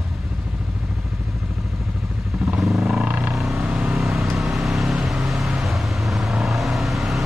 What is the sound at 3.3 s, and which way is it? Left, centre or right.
Vehicle, centre.